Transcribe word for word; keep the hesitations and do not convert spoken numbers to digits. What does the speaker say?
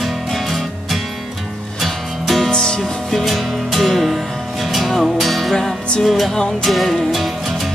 It's your finger, how I'm wrapped around it.